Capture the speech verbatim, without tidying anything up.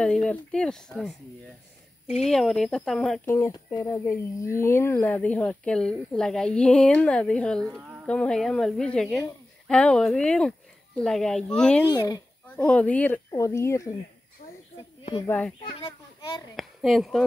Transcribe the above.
A divertirse. Así es. Y ahorita estamos aquí en espera de Gina, dijo aquel, la gallina, dijo, el, ¿cómo se llama el bicho aquel? Ah, Odir, la gallina. Odir, Odir. Va. Entonces.